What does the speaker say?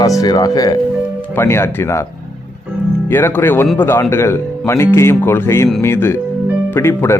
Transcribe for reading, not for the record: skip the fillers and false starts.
ஆசிரியராக பணியாற்றினார். ஏறக்குறைய 9 ஆண்டுகள் மணிக்கேயம் கொள்கையின் மீது பிடிப்புடன்.